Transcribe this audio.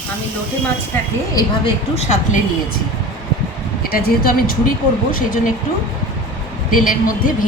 আমি লোটে মাছটাকে এভাবে একটু সাঁতলে নিয়েছি। এটা যেহেতু আমি ঝুড়ি করব সেই জন্য একটু তেলের মধ্যে।